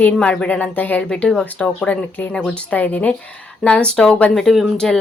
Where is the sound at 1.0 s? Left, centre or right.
Left.